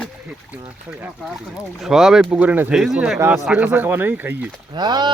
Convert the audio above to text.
সব এই পুকুরে নেছে। এই যে চাকা চাকা বানাই খাইয়ে। হ্যাঁ।